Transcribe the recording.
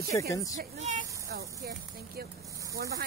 Chickens. Oh, here, thank you. One behind.